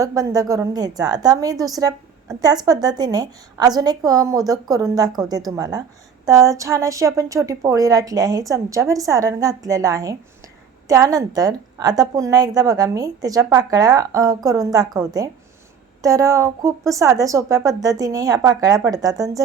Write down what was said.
बंद करून घ्यायचा. आता मी दुसऱ्या त्याच पद्धतीने अजून एक मोदक करून दाखवते तुम्हाला. तर छान अशी आपण छोटी पोळी लाटली आहे, चमच्याभर सारण घातलेलं आहे. त्यानंतर आता पुन्हा एकदा बघा मी त्याच्या पाकळ्या करून दाखवते. तर खूप साध्या सोप्या पद्धतीने ह्या पाकळ्या पडतात आणि जर